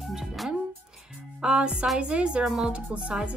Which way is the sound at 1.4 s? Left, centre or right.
Right.